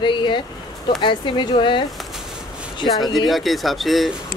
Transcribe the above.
रही है, तो ऐसे में जो है शादी ब्याह के हिसाब से।